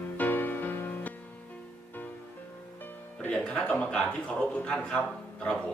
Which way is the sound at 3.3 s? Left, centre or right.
Centre.